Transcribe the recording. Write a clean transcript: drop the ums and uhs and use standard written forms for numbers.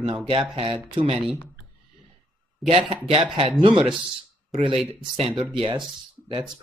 No, GAAP had too many. GAAP had numerous related standard. Yes, that's